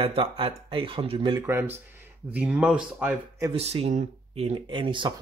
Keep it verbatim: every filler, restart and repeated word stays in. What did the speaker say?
At eight hundred milligrams, the most I've ever seen in any supplement.